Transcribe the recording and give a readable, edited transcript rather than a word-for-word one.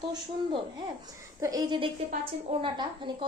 সুন্দর। হ্যাঁ, তো এই যে দেখতে পাচ্ছেন ওড়নাটা, মানে।